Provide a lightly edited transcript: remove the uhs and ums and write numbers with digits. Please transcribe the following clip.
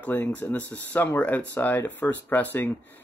Ducklings, and this is Somewhere Outside, a first pressing.